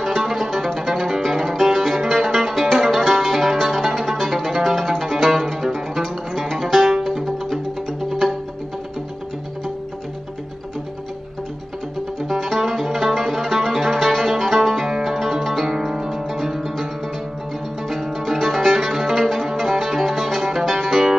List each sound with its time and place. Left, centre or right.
0.0 s music: centre
12.2 s music: centre
17.8 s music: centre